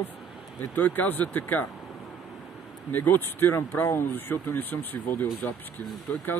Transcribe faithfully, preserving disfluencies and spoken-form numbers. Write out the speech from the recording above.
Е, той каза така, не го цитирам правилно, защото не съм си водил записки, но той каза,